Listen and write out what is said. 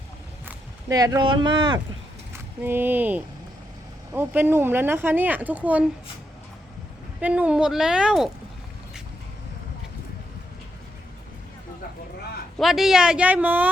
แดดร้อนมาก นี่ โอ้เป็นหนุ่มแล้วนะคะเนี่ย ทุกคน เป็นหนุ่มหมดแล้ว หวัดดียายายหมอ